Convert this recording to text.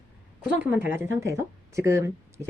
구성품만 달라진 상태에서 지금 이제